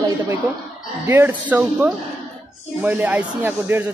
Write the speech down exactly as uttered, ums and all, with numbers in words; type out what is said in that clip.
लागि तपाईँको डेढ सौको मैले आइसी यहाँको डेढ सौ।